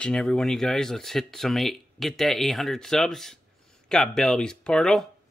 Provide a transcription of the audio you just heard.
And every one of you guys, let's hit some eight, get that 800 subs. Got Belby's Portal.